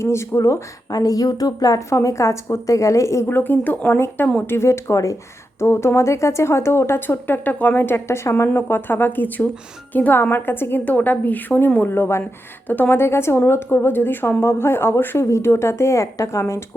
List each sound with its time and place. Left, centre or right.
0.0 s a woman's voice: left
0.9 s a woman's voice: left
3.2 s a woman's voice: left
3.9 s a woman's voice: left